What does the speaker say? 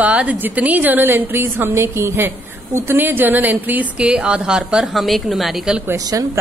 बाद जितनी journal entries हमने की हैं उतने जर्नल एंट्रीज के आधार पर हम एक न्यूमेरिकल क्वेश्चन।